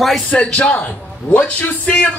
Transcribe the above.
Christ said, John, what you see of